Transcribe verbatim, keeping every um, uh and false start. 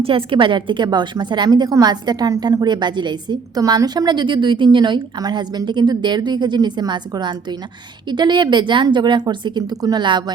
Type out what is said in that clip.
আজকে বাজার থেকে বাউশ মাছ, আর আমি দেখো মাছটা টান টান করে বাজি লাইছি। তো মানুষ আমরা যদিও দুই তিনজন হই, আমার হাজবেন্ডে কিন্তু দেড় দুই কেজির নিচে মাছ গড় আনতই না। এটা লইয়া বেজান ঝগড়া করছে, কিন্তু কোনো লাভ হয়।